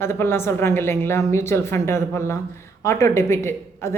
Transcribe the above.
அது போலலாம் சொல்கிறாங்க இல்லைங்களா, மியூச்சுவல் ஃபண்டு அது போலலாம். ஆட்டோ டெபிட்டு அது.